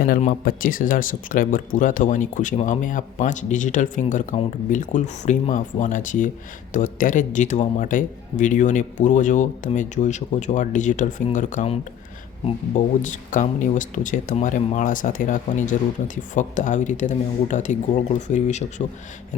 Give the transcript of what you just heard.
ચેનલમાં 25,000 સબસ્ક્રાઈબર પૂરા થવાની ખુશીમાં અમે આ 5 digital finger count બિલકુલ ફ્રીમાં આપવાના છીએ. તો અત્યારે જ જીતવા માટે વિડીયોને પૂરો જુઓ. તમે જોઈ શકો છો, આ digital finger count બહુ જ કામની વસ્તુ છે. તમારે માળા સાથે રાખવાની જરૂર નથી, ફક્ત આવી રીતે તમે અંગૂઠાથી ગોળ ગોળ ફેરવી શકશો.